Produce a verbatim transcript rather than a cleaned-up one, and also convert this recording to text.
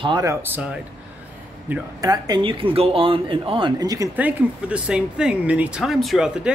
Hot outside. You know, and, I, and you can go on and on, and you can thank him for the same thing many times throughout the day.